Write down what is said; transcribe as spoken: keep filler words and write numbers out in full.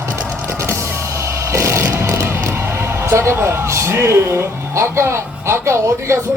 잠깐만. 예. 아까 아까 어디가 소리?